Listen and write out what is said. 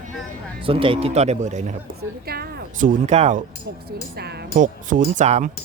สนใจติดต่อได้เบอร์ใดนะครับ 09 09 603 603